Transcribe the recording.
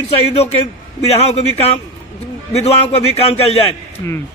शहीदों के विधवाओं को भी काम, विधवाओं को भी काम चल जाए।